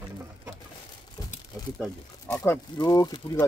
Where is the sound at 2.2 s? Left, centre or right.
Centre.